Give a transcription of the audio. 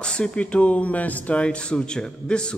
Occipitomastoid suture. This